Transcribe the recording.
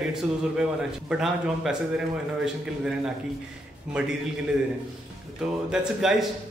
150-200 रुपये का होना चाहिए। बट हाँ, जो हम पैसे दे रहे हैं वो इनोवेशन के लिए दे रहे हैं, ना कि मटीरियल के लिए दे रहे हैं। तो that's it guys.